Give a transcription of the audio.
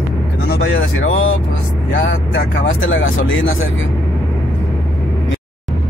Que no nos vaya a decir, oh, pues ya te acabaste la gasolina, Sergio.